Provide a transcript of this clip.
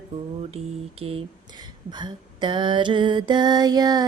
ಗೂಡಿಗೆ. ಭಕ್ತ ಹೃದಯ.